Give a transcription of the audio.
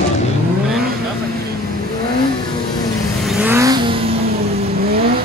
(no speech)